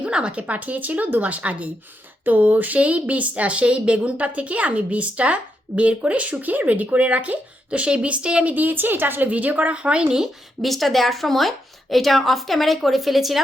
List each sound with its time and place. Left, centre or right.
0.0 s speech: right
8.5 s a woman's voice: right
9.3 s speech: right
10.6 s a woman's voice: centre